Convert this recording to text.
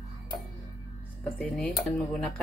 Seperti ini, dan menggunakan.